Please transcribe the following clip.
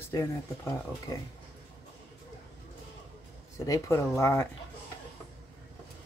Staring at the pot, okay. So they put a lot.